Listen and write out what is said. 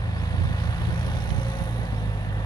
(no speech)